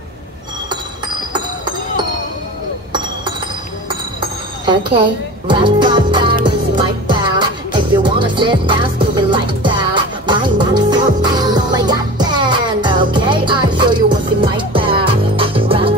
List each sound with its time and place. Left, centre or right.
4.2 s music: centre